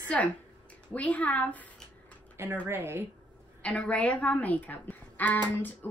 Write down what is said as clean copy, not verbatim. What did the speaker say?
So we have an array of our makeup, and